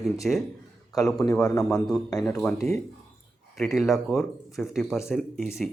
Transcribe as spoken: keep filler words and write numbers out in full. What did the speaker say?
ఉపయోగించే కలుపు నివారణ మందు అయినటువంటి ప్రిటిలాక్లోర్ fifty percent EC.